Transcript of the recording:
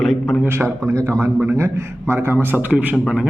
Like பண்ணுங்கள், share பண்ணுங்கள், comment பண்ணுங்கள், மறக்காமல் சப்ஸ்கிரிப்ஷன் பண்ணுங்கள்.